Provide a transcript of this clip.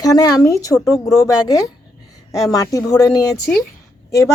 এখানে আমি ছোট গ্রো ব্যাগে মাটি ভরে নিয়েছি। এবার।